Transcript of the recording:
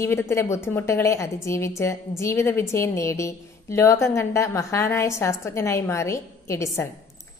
ജീവിതത്തിലെ ബുദ്ധിമുട്ടുകളെ അതിജീവിച്ച് ജീവിത വിജയം നേടി ലോകം കണ്ട മഹാനായ ശാസ്ത്രജ്ഞനായി മാറി എഡിസൺ.